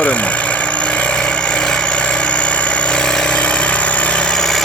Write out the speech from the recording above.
Ремонт.